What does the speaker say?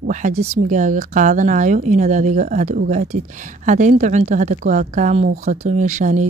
Waxa jismigaaga qaadanayo inaad adiga aada ogaatid. Hada inta cunto hada waa kaa muuqato meeshaan.